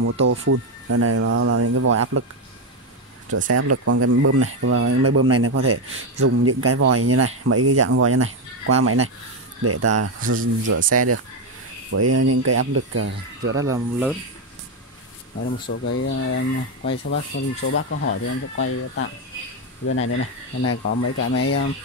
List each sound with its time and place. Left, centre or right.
0.0 s speech: right
3.4 s speech: right
13.6 s speech: centre
15.4 s speech: left
19.9 s speech: left